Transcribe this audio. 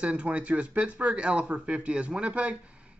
N22 has Pittsburgh. Elifer 50 has Winnipeg.